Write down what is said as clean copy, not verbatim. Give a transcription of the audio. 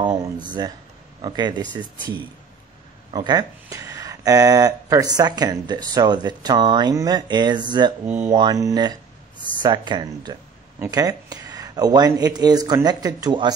Okay, this is T. Okay, per second. So the time is 1 second. Okay, when it is connected to a